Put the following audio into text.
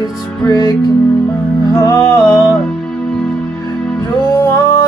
It's breaking my heart. Don't